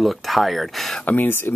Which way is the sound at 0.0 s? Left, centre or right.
Centre.